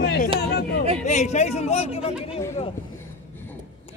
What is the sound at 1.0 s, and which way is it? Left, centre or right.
Speech, left.